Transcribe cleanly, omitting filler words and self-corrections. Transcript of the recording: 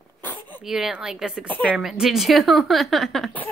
You didn't like this experiment, did you?